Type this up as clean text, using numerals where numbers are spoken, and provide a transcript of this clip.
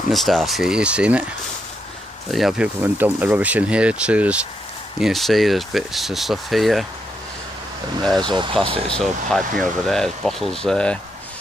Nastasia, you've seen it. You know, people come and dump the rubbish in here too. There's, you can see there's bits of stuff here, and there's all plastic, it's all piping over there, there's bottles there.